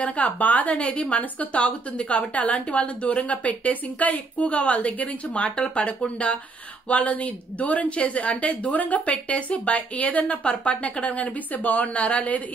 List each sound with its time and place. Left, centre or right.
0.0 s a woman's voice: left